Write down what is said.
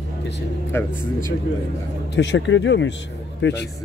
Kesinlikle. Evet, sizin için buradayım yani. Teşekkür ediyor muyuz? Peki. Ben size